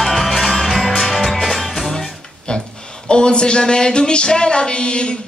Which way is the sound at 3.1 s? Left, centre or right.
Left.